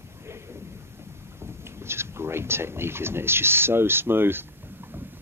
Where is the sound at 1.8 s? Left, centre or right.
Right.